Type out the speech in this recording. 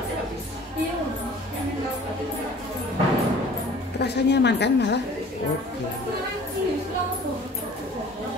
Terasa nyaman kan malah? Oke.